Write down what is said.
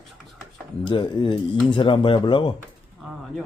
이제 인쇄를 한번 해보려고? 아, 아니요.